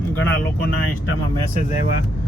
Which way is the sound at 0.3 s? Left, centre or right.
Left.